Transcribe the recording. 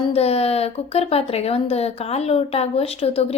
ಒಂದು ಕುಕ್ಕರ್ ಪಾತ್ರೆಗೆ ಒಂದು ಕಾಲು ಲೋಟ ಆಗುವಷ್ಟು ತೊಗರಿ.